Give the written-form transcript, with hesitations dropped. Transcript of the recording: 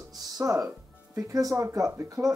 So, because I've got the clutch